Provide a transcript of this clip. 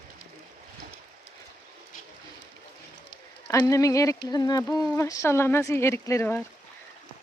Annemin eriklerine bu maşallah nasıl erikleri var.